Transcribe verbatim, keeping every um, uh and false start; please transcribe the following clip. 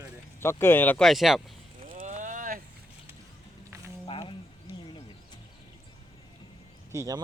ซ็อกเกอร์นี่ละก้อยแซ่บ โอ้ย ปลามันมีอยู่นะเว้ย พี่จะ